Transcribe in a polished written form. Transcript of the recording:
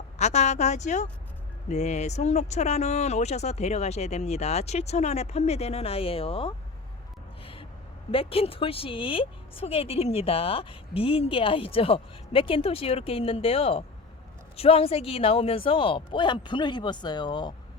아가아가하죠? 네, 송록철화는 오셔서 데려가셔야 됩니다. 7,000원에 판매되는 아이예요. 맥킨토시 소개해드립니다. 미인계 아이죠. 맥킨토시 이렇게 있는데요. 주황색이 나오면서 뽀얀 분을 입었어요.